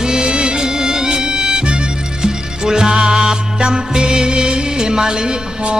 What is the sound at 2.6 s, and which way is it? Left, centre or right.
Music, right.